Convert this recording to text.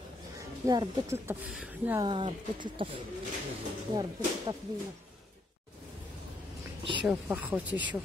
يا ربي تلطف، يا ربي تلطف، يا ربي تلطف بينا. شوف اخوتي، شوف.